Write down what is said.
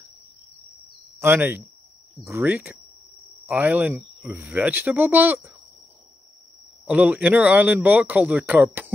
On a Greek island vegetable boat? A little inner island boat called the Karpouzo.